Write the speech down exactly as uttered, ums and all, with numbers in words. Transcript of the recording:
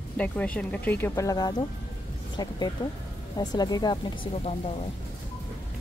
Decoration का tree के ऊपर लगा दो, it's like a paper, ऐसे लगेगा आपने किसी को बांधा हुआ है।